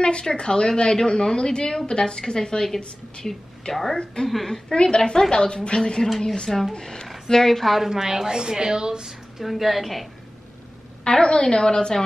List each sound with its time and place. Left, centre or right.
0.0 s a woman's voice: left
7.9 s a woman's voice: centre
9.4 s a woman's voice: centre
11.1 s a woman's voice: centre